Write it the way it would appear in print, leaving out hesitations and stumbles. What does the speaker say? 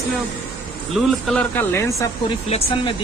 इसमें blue colour का lens आपको रिफ्लेक्शन में।